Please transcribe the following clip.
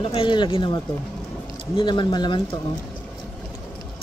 Ano kaya nila ginawa to? Hindi naman malaman to, oh.